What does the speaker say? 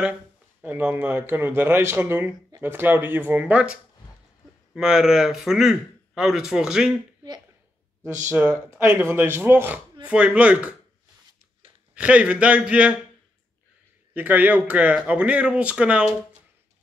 En dan kunnen we de reis gaan doen met Claudia, Ivo en Bart. Maar voor nu houden we het voor gezien. Ja. Dus het einde van deze vlog. Vond je hem leuk? Geef een duimpje. Je kan je ook abonneren op ons kanaal.